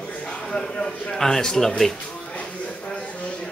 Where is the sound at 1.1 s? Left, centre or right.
Centre.